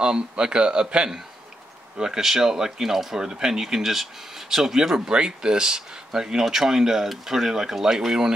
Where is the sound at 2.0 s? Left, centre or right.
Centre.